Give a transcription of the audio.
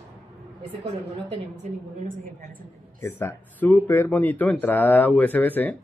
Ese color no lo tenemos en ninguno de los ejemplares anteriores. Está súper bonito, entrada USB-C.